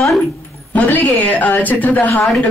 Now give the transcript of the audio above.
ಮೊದಲಿಗೆ ಚಿತ್ರದ ಹಾಡುಗಳ.